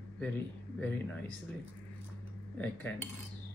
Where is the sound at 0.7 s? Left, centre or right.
Centre.